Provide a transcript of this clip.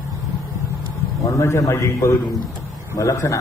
มันไม่ใช่มายิงปืนเหมือนลักษณะ